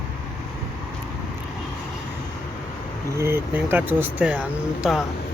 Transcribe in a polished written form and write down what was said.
ఇంకా చూస్తే అంతా.